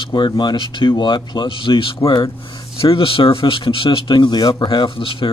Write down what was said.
Squared minus 2y plus z squared through the surface consisting of the upper half of the sphere.